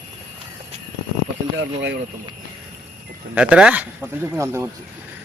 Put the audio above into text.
35,600 ഇവിടെ എത്തുമ്പോൾ. എത്ര? 35 ചന്ത കുറച്ച്.